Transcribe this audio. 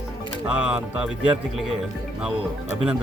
ಅಂಥ ವಿದ್ಯಾರ್ಥಿಗಳಿಗೆ ನಾವು ಅಭಿನಂದನೆ.